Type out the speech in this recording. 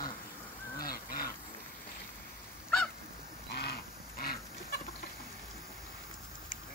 (no speech)